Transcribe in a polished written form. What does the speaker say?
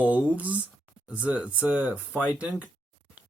Це Fighting.